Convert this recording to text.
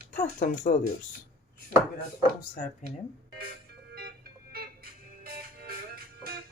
Tahtamızı alıyoruz. Şöyle biraz un serpelim.